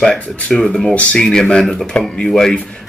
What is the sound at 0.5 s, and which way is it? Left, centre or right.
Speech, centre.